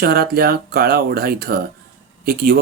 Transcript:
शहरातल्या काळा ओढा इथं एक युवक.